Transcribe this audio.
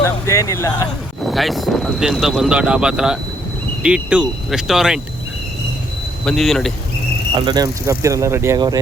ನಮ್ದೇನಿಲ್ಲ ಗೈಸ್. ಅಂತ ಬಂದು ಆ ಡಾಬಾ ಹತ್ರ D2 restaurant ಬಂದಿದ್ದೀವಿ ನೋಡಿ. ಆಲ್ರೆಡಿ ನಮ್ಮ ಚಿಕ್ಕಪ್ತಿರೆಲ್ಲ ರೆಡಿ ಆಗವ್ರೆ.